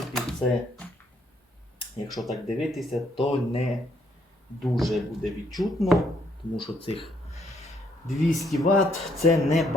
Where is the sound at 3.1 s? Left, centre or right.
Left.